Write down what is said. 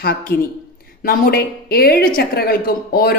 ഹാക്കിനി. നമ്മുടെ 7 ചക്രകൾക്കും ഓരോ